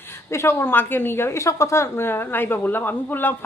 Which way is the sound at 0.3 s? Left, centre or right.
Left.